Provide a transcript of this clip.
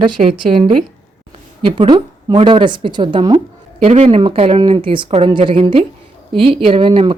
Share చేయండి. ఇప్పుడు మూడవ రెసిపీ చూద్దాము. 20 నిమ్మకాయలను నేను తీసుకోవడం జరిగింది. ఈ 20 నిమ్మకాయలు.